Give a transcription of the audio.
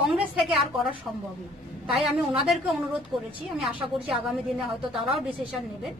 কংগ্রেস থেকে আর করা সম্ভব না। তাই আমি ওনাদেরকে অনুরোধ করেছি, আমি আশা করছি আগামী দিনে হয়তো তারাও ডিসিশন নেবেন।